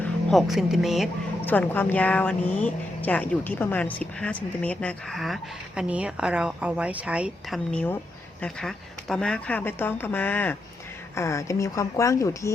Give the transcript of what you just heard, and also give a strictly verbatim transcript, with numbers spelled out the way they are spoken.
หกเซนติเมตรส่วนความยาวอันนี้จะอยู่ที่ประมาณ สิบห้าเซนติเมตรนะคะ อันนี้เราเอาไว้ใช้ทำนิ้วนะคะ ต่อมาค่ะใบตองต่อมา จะมีความกว้างอยู่ที่